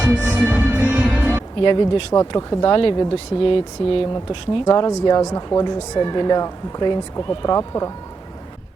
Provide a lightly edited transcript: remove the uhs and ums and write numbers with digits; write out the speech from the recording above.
Я відійшла трохи далі від усієї цієї метушні. Зараз я знаходжуся біля українського прапора.